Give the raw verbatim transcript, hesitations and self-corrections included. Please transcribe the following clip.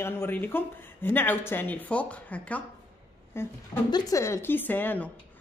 غنوري لكم هنا عاوتاني الفوق هكا درت الكيسان.